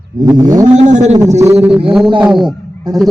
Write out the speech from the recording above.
మీరు ఏమైనా సరే మీరు చేయండి, మేమున్నాము అని.